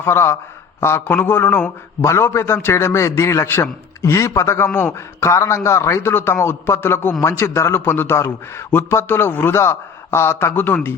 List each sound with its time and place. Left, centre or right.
0.0 s a man's voice: left
3.5 s a man's voice: left
4.1 s a man's voice: left
10.5 s speech: left